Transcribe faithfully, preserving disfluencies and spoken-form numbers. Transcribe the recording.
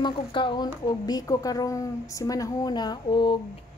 Man kog kaon og biko karong semanahona og.